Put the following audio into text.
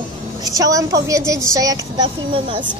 Chciałem powiedzieć, że jak trafimy maskę,